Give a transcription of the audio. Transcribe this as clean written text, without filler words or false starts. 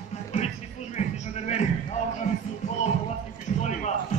Policijski službenici žandarmerije naoružani su poluautomatskim pištoljima.